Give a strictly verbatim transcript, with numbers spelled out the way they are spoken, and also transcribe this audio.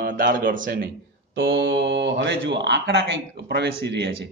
દાળ ગળશે નહીં. તો હવે જુઓ, આંકડા કંઈક પ્રવેશી રહ્યા છે.